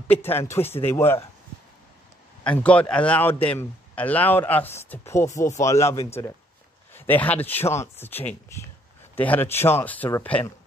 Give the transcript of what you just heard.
Bitter and twisted they were. And God allowed us to pour forth our love into them. They had a chance to change. They had a chance to repent.